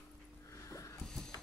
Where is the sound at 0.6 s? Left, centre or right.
Left.